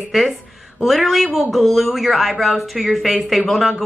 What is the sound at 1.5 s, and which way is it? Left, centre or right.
A woman's voice, centre.